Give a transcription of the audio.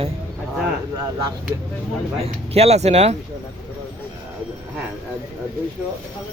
খেয়াল আছে না? হ্যাঁ, 200।